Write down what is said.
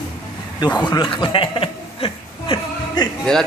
ดูขนรักแร้ เดี๋ยวเรา